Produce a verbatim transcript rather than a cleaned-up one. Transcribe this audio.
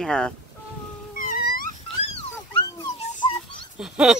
Her.